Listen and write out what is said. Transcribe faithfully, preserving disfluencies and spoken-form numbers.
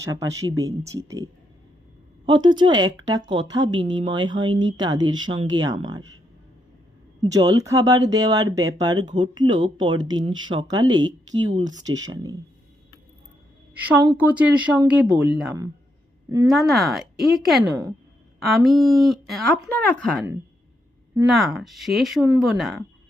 পাশাপাশি বেঞ্চিতে। অথচ একটা কথা বিনিময় হয়নি তাদের সঙ্গে আমার। জলখাবার দেওয়ার ব্যাপার ঘটল পরদিন সকালে কিউল স্টেশনে। সংকোচের সঙ্গে বললাম, না না, এ কেন, আমি, আপনারা খান। না, সে শুনব না।